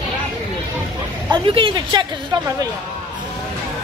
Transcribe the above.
And you can even check because it's on my video.